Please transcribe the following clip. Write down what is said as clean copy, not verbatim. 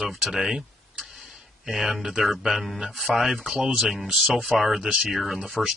Of today, and there have been 5 closings so far this year in the first